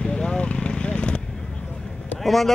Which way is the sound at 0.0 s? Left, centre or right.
Centre.